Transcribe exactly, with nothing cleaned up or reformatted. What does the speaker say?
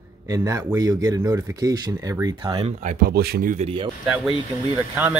And that way you'll get a notification every time I publish a new video. That way you can leave a comment.